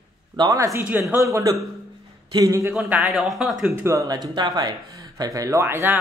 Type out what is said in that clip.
Đó là di truyền hơn con đực. Thì những cái con cái đó thường thường là chúng ta phải loại ra.